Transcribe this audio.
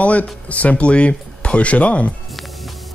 It, simply push it on.